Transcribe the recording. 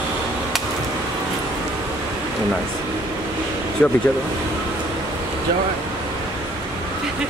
Oh, nice. 需要比较的吗？